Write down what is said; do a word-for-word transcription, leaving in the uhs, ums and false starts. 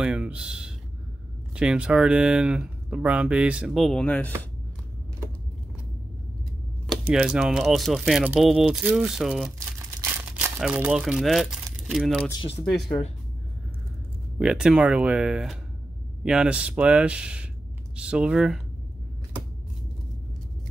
Williams, James Harden, LeBron base, and Bol Bol, nice. You guys know I'm also a fan of Bol Bol too, so I will welcome that, even though it's just a base card. We got Tim Hardaway, Giannis Splash, Silver.